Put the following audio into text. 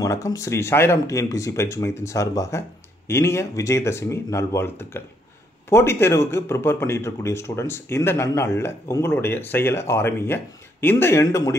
வணக்கம். ஸ்ரீ சாய்ராம் டிஎன்பிஎஸ்சி பயிற்சி மையத்தின் சார்பாக இனிய விஜயதசமி நல்வாழ்த்துக்கள். போட்டித் தேர்வுக்கு ப்ரிப்பேர் பண்ணிக்கிட்டு இருக்கக்கூடிய ஸ்டூடெண்ட்ஸ் இந்த நன்னாளில் உங்களுடைய செயலை ஆரம்பிங்க. இந்த எண்டு.